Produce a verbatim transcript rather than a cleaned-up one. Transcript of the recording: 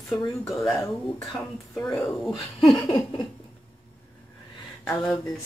Through, glow, come through. I love this.